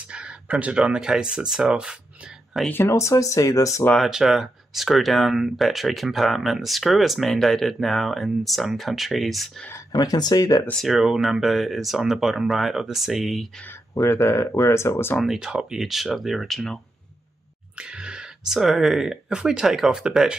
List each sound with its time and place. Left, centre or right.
0.0 s speech: centre
2.9 s speech: left
3.9 s speech: centre
9.9 s speech: left
10.8 s speech: centre
14.0 s speech: left
15.1 s speech: centre
17.7 s speech: centre